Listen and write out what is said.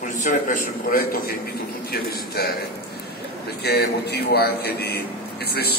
Esposizione presso il Broletto che invito tutti a visitare, perché è motivo anche di riflessione.